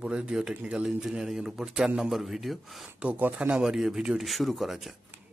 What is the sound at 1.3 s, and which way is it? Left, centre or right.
A man's voice, centre.